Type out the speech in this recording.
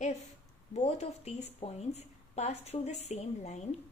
If both of these points pass through the same line,